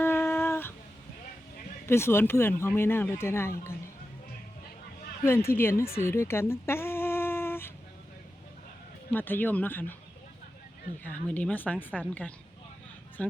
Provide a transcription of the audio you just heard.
เป็นสวนเพื่อนของแม่นางรจนาเองกัน เพื่อนที่เรียนหนังสือด้วยกันตั้งแต่ มัธยมเนาะค่ะเนาะ นี่ค่ะมื้อนี้มาสังสรรค์กัน สัง